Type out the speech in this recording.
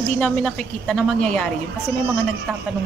Hindi namin nakikita na mangyayari yun kasi may mga nagtatanong.